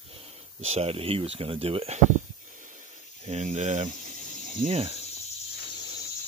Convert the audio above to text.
Decided he was going to do it. And yeah.